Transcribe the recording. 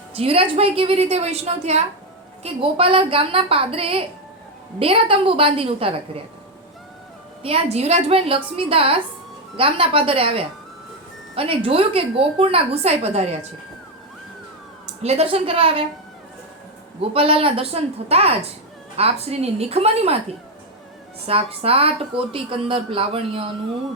જીવરાજભાઈ કેવી રીતે વૈષ્ણવ થયા કે ગોપાલાલ ગામના પાદરે ડેરા તંબુ બાંધીને ઉતારા કર્યા હતા. ત્યાં જીવરાજભાઈ લક્ષ્મીદાસ ગામના પાદરે આવ્યા અને જોયું કે ગોકુળના ગુસાઈ પધાર્યા છે, એટલે દર્શન કરવા આવ્યા. ગોપાલાલના દર્શન થતાં જ આપશ્રીની નિખમનીમાંથી સાક્ષાત કોટી કંદર્પ લાવણ્યનું.